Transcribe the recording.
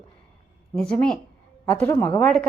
నిజమే, అతడు మగవాడు.